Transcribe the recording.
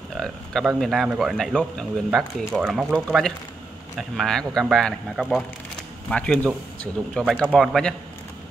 Các bác miền Nam thì gọi là nạy lốp, miền Bắc thì gọi là móc lốp các bác nhé. Đây, má của cam 3 này, má carbon, má chuyên dụng sử dụng cho bánh carbon các bác nhé.